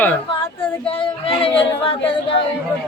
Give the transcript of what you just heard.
பார்த்ததுக்காக, மேலே ஏறி பார்த்ததுக்காக.